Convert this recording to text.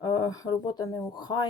Робота неохайна.